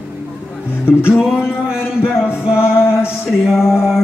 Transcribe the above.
I'm going out in Belfast City.